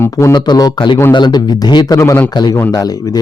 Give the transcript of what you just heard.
సంపూర్ణతలో కలిగి ఉండాలంటే విధేయతను మనం కలిగి ఉండాలి.